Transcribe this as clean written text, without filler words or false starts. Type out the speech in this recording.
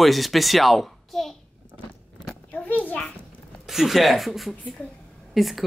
Coisa especial. Que? Eu vi já. O que que é? Escuro.